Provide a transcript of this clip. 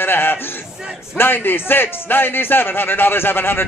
And a half. 96, 9700 dollars, 700.